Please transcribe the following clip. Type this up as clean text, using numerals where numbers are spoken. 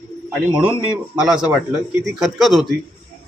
आणि म्हणून मला असं वाटलं की ती खतखत होती.